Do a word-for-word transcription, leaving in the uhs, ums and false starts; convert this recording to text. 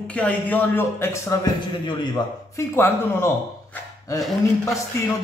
Cucchiai di olio extravergine di oliva, fin quando non ho eh, un impastino.